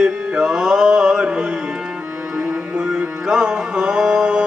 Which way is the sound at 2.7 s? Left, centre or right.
Right.